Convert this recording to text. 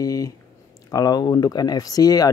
Kalau untuk NFC